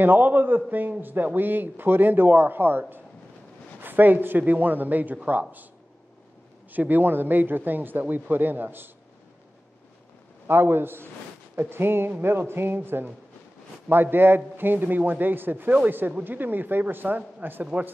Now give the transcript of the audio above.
In all of the things that we put into our heart, faith should be one of the major crops. Should be one of the major things that we put in us. I was a teen, middle teens, and my dad came to me one day. He said, Phil, he said, would you do me a favor, son? I said, what's